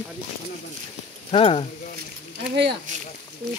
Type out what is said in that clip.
हाँ। अरे भैया।